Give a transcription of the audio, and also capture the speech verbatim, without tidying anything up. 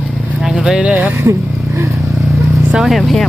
งานกันไปเรื่อยครับ เศร้าแหบแหบ